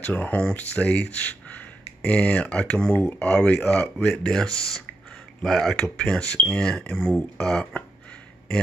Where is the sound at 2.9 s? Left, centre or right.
Left.